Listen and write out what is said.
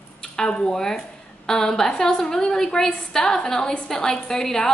I wore. But I found some really, really great stuff, and I only spent like $30.